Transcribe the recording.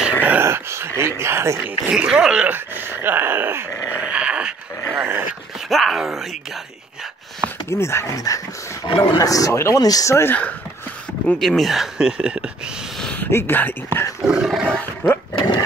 He got it. He got it. Give me that, give me that. I don't want that side. I want this side. Give me that. He got it. He got it.